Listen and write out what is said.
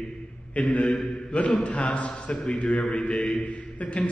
In the little tasks that we do every day that can